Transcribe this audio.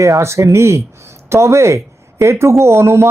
আসেনি। তবে এটুকু অনুমান।